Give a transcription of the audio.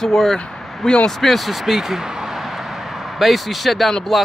To where we on Spencer speaking, basically shut down the block.